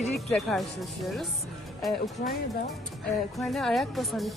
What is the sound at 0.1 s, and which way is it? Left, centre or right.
A woman's voice, centre.